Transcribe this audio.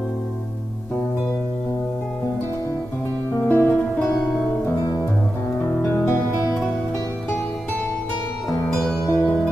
(no speech)